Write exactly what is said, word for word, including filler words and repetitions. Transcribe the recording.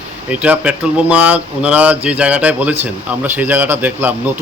এটা পেট্রোল বোমা ওনারা যে জায়গাটায় বলেছেন, আমরা সেই জায়গাটা দেখলাম নতুন।